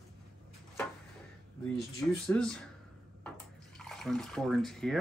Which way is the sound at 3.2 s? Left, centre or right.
Centre.